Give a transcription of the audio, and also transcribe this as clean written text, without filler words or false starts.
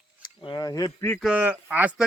हे पीक आज.